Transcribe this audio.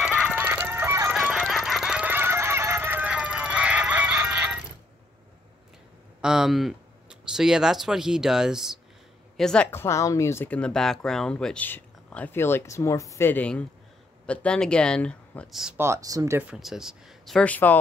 So yeah, that's what he does. He has that clown music in the background, which I feel like is more fitting. But then again, let's spot some differences. So first of all,